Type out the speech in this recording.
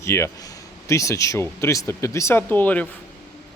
Є 1350 доларів.